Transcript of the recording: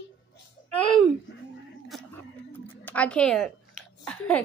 I can't.